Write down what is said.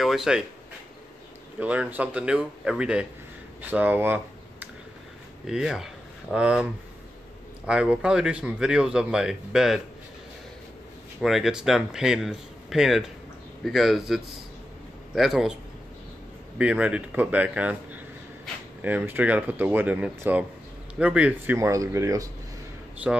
Always say, you learn something new every day. So, yeah. I will probably do some videos of my bed when it gets done painted, because that's almost being ready to put back on, and we still got to put the wood in it, so there'll be a few more other videos. So.